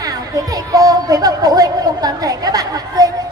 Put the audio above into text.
Quý thầy cô, quý bậc phụ huynh cùng toàn thể các bạn học sinh.